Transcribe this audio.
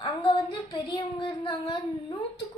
அங்கே வந்து பெரியவங்க இருந்தாங்க. 100க்கு.